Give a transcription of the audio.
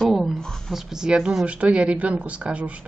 Господи, я думаю, что я ребенку скажу, что.